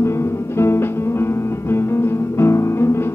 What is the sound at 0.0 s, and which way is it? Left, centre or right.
Music, left.